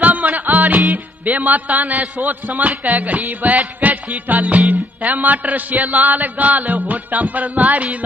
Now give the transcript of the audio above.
ब्राह्मण आरी। बेमाता ने सोच समझ के घड़ी बैठ के थी ठाली, टमाटर से लाल गाल होटा पर लारी।